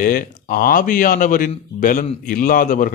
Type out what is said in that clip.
ஆவியானவரின் பெலன் இல்லாதவர்கள்.